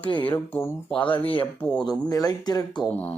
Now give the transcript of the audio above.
இருக்கும் பதவி எப்போதும் நிலைத்திருக்கும்.